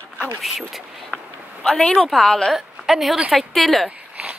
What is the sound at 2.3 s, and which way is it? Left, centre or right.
Speech, centre.